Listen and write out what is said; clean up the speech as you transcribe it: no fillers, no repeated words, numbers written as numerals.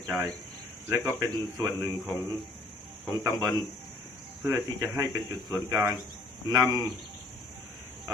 จาย และก็เป็นส่วนหนึ่งของตำบล เพื่อที่จะให้เป็นจุดศูนย์กลางนำ